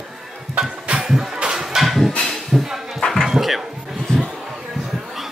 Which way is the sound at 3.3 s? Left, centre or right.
Centre.